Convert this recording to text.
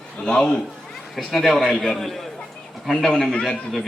లావు కృష్ణదేవరాయలు గారిని అఖండమైన మెజారిటీతో.